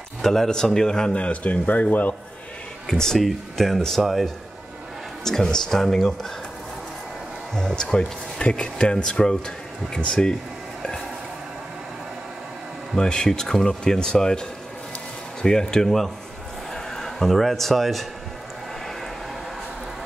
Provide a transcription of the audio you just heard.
The lettuce, on the other hand, now is doing very well. You can see down the side, it's kind of standing up. It's quite thick, dense growth. You can see nice shoots coming up the inside. So yeah, doing well. On the red side,